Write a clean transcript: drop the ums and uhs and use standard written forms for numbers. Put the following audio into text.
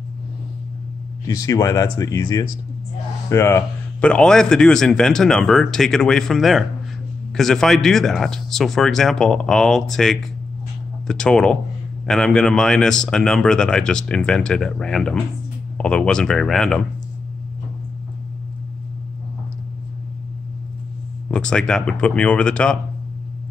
Do you see why that's the easiest? Yeah. But all I have to do is invent a number, take it away from there. Because if I do that, so for example, I'll take the total and I'm going to minus a number that I just invented at random, although it wasn't very random. Looks like that would put me over the top.